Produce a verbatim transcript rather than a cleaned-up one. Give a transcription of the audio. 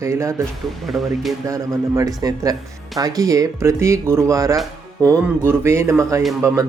ಕೈಲಾದಷ್ಟು ಬಡವರಿಗೆ ದಾನವನ್ನು ಮಾಡಿ ಸ್ನೇಹಿತರೆ. ಹಾಗೆಯೇ ಪ್ರತಿ ಗುರುವಾರ ಓಂ ಗುರುವೇ ನಮಃ ಎಂಬ ಮಂತ್ರ.